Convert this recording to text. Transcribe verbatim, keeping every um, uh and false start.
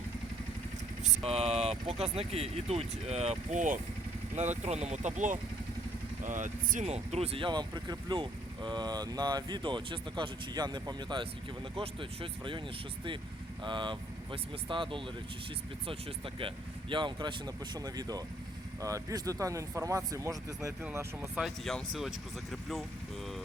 Е, Показники йдуть е, по на електронному табло. Е, Ціну, друзі, я вам прикріплю е, на відео. Чесно кажучи, я не пам'ятаю, скільки вони коштують. Щось в районі шести восьмисот доларів чи шість тисяч п'ятсот, щось таке. Я вам краще напишу на відео. Е, Більш детальну інформацію можете знайти на нашому сайті, я вам ссылочку закріплю. Е,